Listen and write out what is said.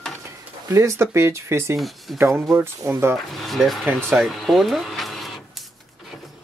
Place the page facing downwards on the left hand side corner.